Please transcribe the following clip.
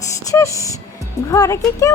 ঠুস, ঘরে কি কেউ?